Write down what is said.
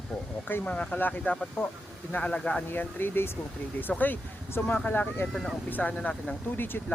Po. Okay mga kalaki, dapat po inaalagaan niyan 3 days kung 3 days. Okay, so mga kalaki, eto na, umpisahan na natin ng 2-digit.